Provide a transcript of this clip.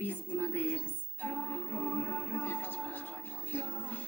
Biz buna değeriz.